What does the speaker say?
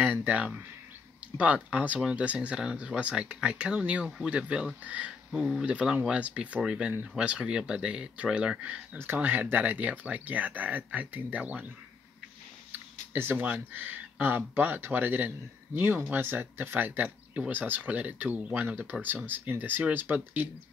And but also one of the things that I noticed was like I kind of knew who the villain was before even was revealed by the trailer. I kind of had that idea of like, yeah, that I think that one is the one. But what I didn't knew was that the fact that it was also related to one of the persons in the series, but it